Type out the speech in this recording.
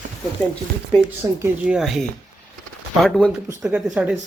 तर त्यांची जी पेज संख्या जी आहे, पार्ट वनचं पुस्तक आहे ते साडे.